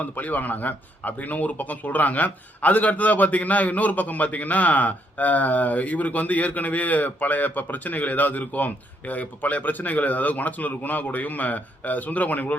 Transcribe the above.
வந்து பழி வாங்கினாங்க அப்படின்னு ஒரு பக்கம் சொல்றாங்க. அதுக்கு அடுத்ததாக பார்த்தீங்கன்னா இன்னொரு பக்கம் பார்த்தீங்கன்னா இவருக்கு வந்து ஏற்கனவே பழைய பிரச்சனைகள் ஏதாவது இருக்கும், பழைய பிரச்சனைகள், அதாவது மனசுல குணா கூடயும் சுந்தரபாணி கூட.